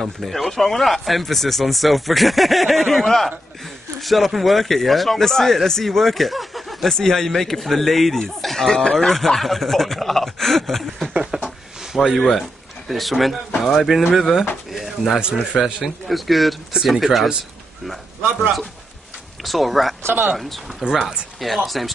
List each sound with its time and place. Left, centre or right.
0.0 s speech: centre
11.1 s a sound: right
11.9 s speech: centre
12.2 s speech: centre
13.8 s speech: centre
14.7 s drawer open or close: centre
15.5 s speech: centre
19.4 s speech: centre
20.0 s speech: right
20.8 s speech: right
21.4 s speech: centre